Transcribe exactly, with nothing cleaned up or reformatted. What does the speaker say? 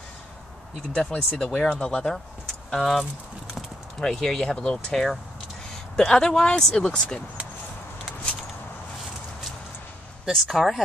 You can definitely see the wear on the leather. Um, right here you have a little tear. But otherwise, it looks good. This car has